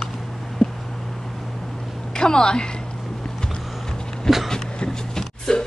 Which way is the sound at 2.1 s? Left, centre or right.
Left.